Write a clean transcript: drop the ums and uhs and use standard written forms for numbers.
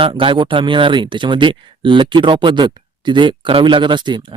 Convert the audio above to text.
गायगोठा मिळणार आहे. त्याच्यामध्ये लकी ड्रॉ पद्धत तिथे करावी लागत असते.